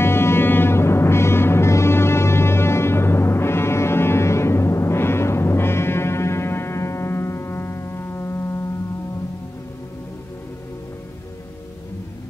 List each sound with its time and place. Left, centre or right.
0.0 s music: left